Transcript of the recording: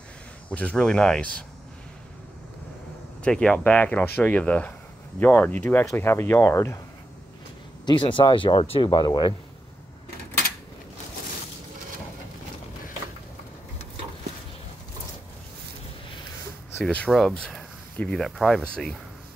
which is really nice. Take you out back and I'll show you the yard. You do actually have a yard. Decent size yard too, by the way. See, the shrubs give you that privacy.